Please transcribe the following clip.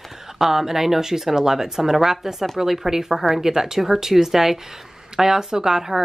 And I know she's going to love it. So I'm going to wrap this up really pretty for her and give that to her Tuesday. I also got her